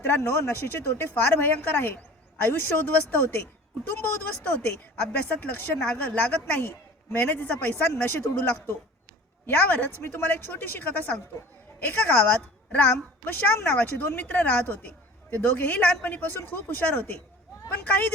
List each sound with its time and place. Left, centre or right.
0.0 s a woman's voice: left